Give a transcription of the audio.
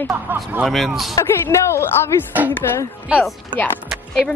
Some lemons. Okay, no, obviously the... Oh, yeah. Abram.